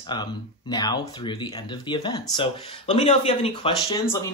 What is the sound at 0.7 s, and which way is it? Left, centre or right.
Speech, centre.